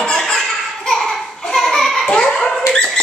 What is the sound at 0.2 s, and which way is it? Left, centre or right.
Laughter, centre.